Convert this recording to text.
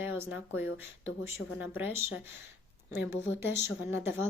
Ознакою того, що вона бреше, було те, що вона давала.